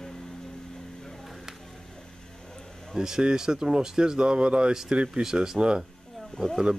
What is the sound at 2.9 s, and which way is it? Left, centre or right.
Speech, centre.